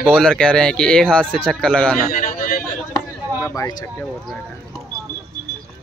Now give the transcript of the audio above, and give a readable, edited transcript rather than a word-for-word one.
Bowler कह रहे हैं कि एक हाथ से छक्का लगाना। भाई छक्के बहुत बैठा है।